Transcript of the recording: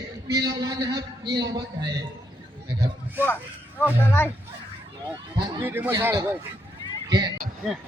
มีรางวัลนะครับ มีรางวัลใหญ่นะครับ โอ้ อะไร นี่ถึงเมื่อเช้าเลย แก้